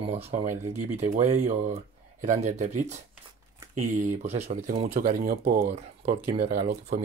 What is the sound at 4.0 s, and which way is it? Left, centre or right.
Speech, right.